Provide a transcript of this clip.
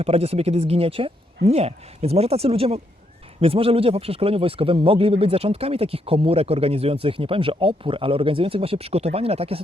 Poradzicie sobie, kiedy zginiecie? Nie. Więc może ludzie po przeszkoleniu wojskowym mogliby być zaczątkami takich komórek organizujących, nie powiem, że opór, ale organizujących właśnie przygotowanie na takie